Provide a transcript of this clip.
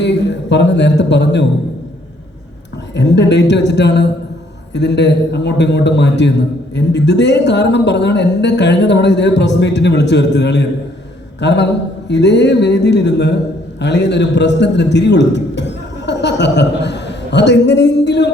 നേരത്തെ പറഞ്ഞു, എന്റെ ഡേറ്റ് വെച്ചിട്ടാണ് ഇതിന്റെ അങ്ങോട്ടും ഇങ്ങോട്ടും മാറ്റിയെന്ന്. ഇതേ കാരണം പറഞ്ഞാണ് എന്നെ കഴിഞ്ഞ തവണ ഇതേ പ്രസ് മീറ്റിന് വിളിച്ചു വരുത്തിയത് അളിയൻ. കാരണം ഇതേ വേദിയിലിരുന്ന് അളിയൻ ഒരു പ്രശ്നത്തിന് തിരികൊളുത്തി. അതെങ്ങനെയെങ്കിലും.